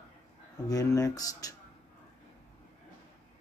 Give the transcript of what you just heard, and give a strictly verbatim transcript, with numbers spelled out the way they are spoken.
Again next.